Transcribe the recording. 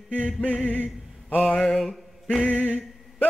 Me, I'll be